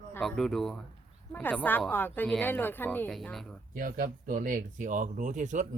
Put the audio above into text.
ออกดูๆ มันก็ซับออกแต่อยู่ในรถคันนี้ ออกแต่อยู่ในรถ เกี่ยวกับตัวเลขสิออกดูที่สุด